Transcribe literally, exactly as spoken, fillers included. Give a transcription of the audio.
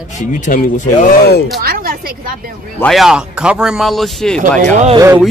Shit, you tell me what's on your heart. No, I don't gotta say because I've been real. Why y'all covering my little shit? Like, y'all, bro, we.